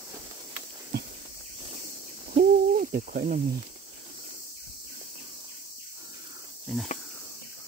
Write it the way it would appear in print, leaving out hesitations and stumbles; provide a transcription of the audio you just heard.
Hú, để khuấy nó mình. Đây này.